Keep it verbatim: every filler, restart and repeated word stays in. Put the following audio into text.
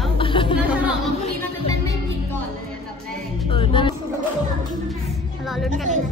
เราจะบอกว่าพรุ่งนี้เราจะเต้นไม่ผิดก่อนเลยอันดับแรก เออ รอลุ้นกันเลย